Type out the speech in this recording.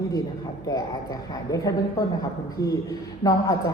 ดีนะครับ แต่อาจจะหายได้แค่เบื้องต้นนะครับคุณพี่น้องอาจจะ